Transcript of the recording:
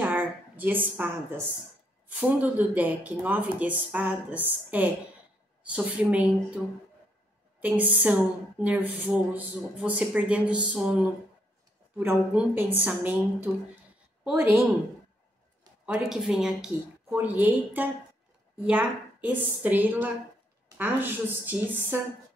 Ar de espadas. Fundo do deck, 9 de espadas, é sofrimento, tensão, nervoso, você perdendo sono por algum pensamento. Porém, olha o que vem aqui, colheita e a estrela, a justiça.